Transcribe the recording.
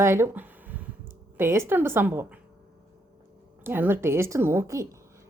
എന്തായാലും ടേസ്റ്റുണ്ട് സംഭവം. ഞാനൊന്ന് ടേസ്റ്റ് നോക്കി.